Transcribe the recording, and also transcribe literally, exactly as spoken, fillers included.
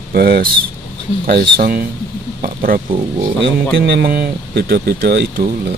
Bas, Kaesang Pak Prabowo. Ya mungkin memang beda-beda idola.